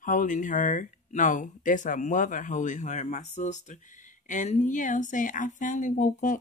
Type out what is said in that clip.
holding her. No, that's her mother holding her, my sister. And yeah, I'm saying I finally woke up.